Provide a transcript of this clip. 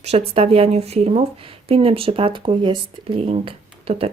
Przedstawianiu filmów. W innym przypadku jest link do tego.